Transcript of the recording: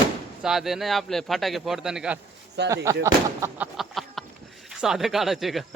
साधे नाही, आपले फटाके फोडताना का. साधे. साधे काढायचे का?